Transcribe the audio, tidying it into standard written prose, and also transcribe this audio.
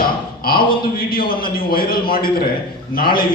ಆ ಒಂದು ವಿಡಿಯೋವನ್ನು ನೀವು ವೈರಲ್ ಮಾಡಿದ್ರೆ ನಾಳೆ.